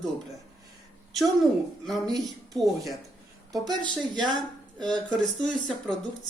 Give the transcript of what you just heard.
Добре. Чому, на мій погляд? По-перше, я користуюся продукцією.